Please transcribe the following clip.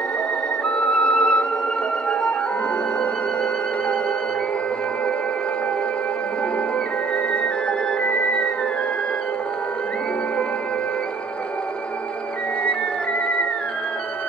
(no speech)